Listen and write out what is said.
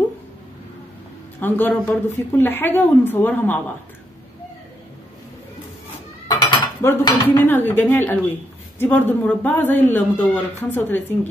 هنجرب برضو فيه كل حاجة ونصورها مع بعض. برضو كان في منها جميع الألوان. دي برضو المربعه زي المدوره ب 35 جنيه.